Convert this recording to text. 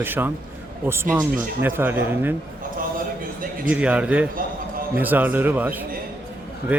Savaşan Osmanlı neferlerinin bir yerde mezarları var ve